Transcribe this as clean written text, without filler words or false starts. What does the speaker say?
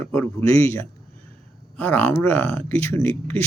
তারপর ভুলেই যান। আর আমরা কিছু নিকৃষ্ট।